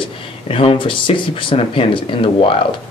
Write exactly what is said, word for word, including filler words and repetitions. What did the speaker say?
and home for sixty percent of pandas in the wild.